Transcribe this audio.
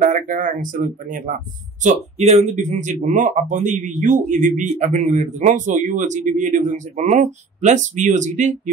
டேரெக்டாக ஆன்சர் பண்ணிடலாம். ஸோ இதை வந்து டிஃபரன்ஷியேட் பண்ணணும். அப்போ வந்து இது யூ, இது வி அப்படிங்கிறது எடுத்துக்கணும். ஸோ you வச்சுக்கிட்டு வியை டிஃபரன்ஷியேட் பண்ணணும், ப்ளஸ் we வச்சுக்கிட்டு.